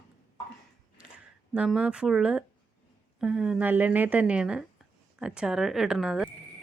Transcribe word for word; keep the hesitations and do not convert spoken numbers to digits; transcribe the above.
നമ്മൾ ഫുള്ള് നല്ലെണ്ണയിൽ തന്നെയാണ് അച്ചാർ ഇടുന്നത്.